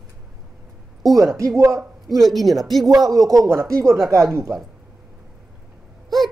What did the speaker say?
Huyu anapigwa, yule Guinea anapigwa, huyo Kongo anapigwa, tunakaa juu pale.